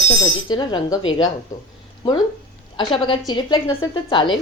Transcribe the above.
भजीचा ना रंग वेगळा होतो, म्हणून अशा प्रकारे चिली फ्लेक्स नसेल तर चालेल.